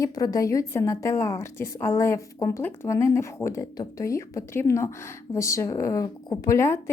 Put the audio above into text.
Продаються на Tela Artis, але в комплект вони не входять, тобто їх потрібно купувати.